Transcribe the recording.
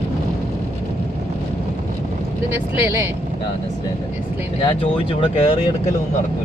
ഇത് നെസ്ലെ അല്ലേ? ആ, നെസ്ലേന്റെ. നെസ്ലെ. ഞാൻ ചോദിച്ചു, ഇവിടെ കയറി എടുക്കലൊന്നും നടക്കൂല.